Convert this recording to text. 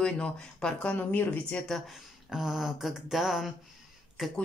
Но по аркану мир ведь это когда какую